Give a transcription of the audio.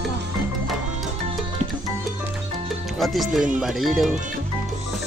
What is doing Barito?